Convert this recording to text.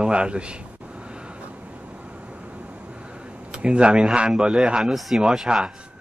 ورزشی. این زمین هندباله هنوز سیماش هست.